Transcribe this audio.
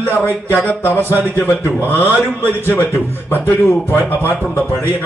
കല്ലറയ്ക്കകത്ത് അവസാനിച്ചേ പറ്റൂ, ആരും മരിച്ചേ പറ്റൂ. മറ്റൊരു പാട്ടുണ്ട്, പഴയ.